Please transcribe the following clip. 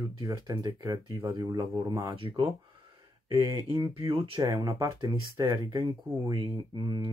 Divertente e creativa di un lavoro magico. E in più c'è una parte misterica in cui